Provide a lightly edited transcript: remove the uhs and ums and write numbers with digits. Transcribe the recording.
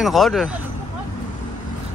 ག་རེ།